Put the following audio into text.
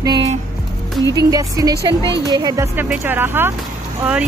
अपने eating destination पे। ये है 10 90 चौराहा और।